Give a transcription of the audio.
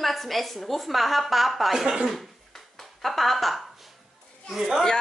Mal zum Essen. Ruf mal Happa, Happa. Happa, Happa. Ja.